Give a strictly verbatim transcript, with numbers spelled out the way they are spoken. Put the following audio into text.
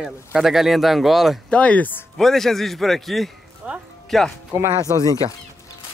Cada galinha da Angola. Então é isso. Vou deixando esse vídeo por aqui. Aqui, ó. Com uma raçãozinha aqui, ó.